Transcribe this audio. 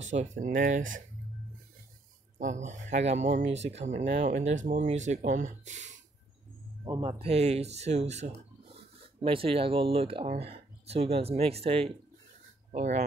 Soy Finesse. I got more music coming out, and there's more music on my page too. So make sure y'all go look on Two Guns Mixtape or.